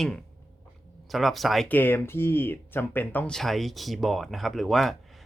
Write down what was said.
สำหรับสายเกมที่จำเป็นต้องใช้คีย์บอร์ดนะครับ หรือว่า